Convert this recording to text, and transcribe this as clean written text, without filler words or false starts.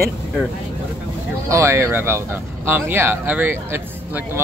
Oh, I rev out now. Yeah, it's like the